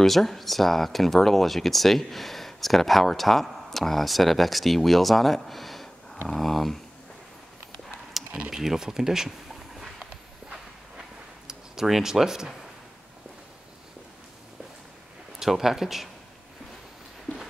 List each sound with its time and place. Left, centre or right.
0.0 s speech: centre
5.4 s a sound: centre
6.2 s speech: centre
8.4 s speech: centre
10.5 s a sound: centre
15.3 s speech: centre